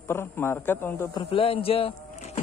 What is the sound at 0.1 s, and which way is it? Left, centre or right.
Speech, centre.